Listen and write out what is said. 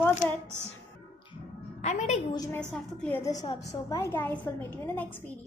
Was it? I made a huge mess. I have to clear this up. So bye guys, we'll meet you in the next video.